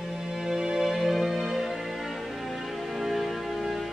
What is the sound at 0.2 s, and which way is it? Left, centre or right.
Music, centre.